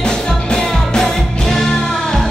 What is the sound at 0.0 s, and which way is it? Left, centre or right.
Music, centre.